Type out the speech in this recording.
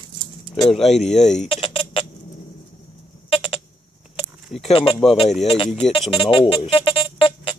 There's 88. You come up above 88, you get some noise.